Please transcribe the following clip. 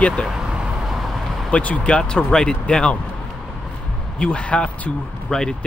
Get there. But you got to write it down. You have to write it